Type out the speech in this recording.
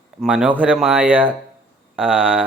മനോഹരമായ.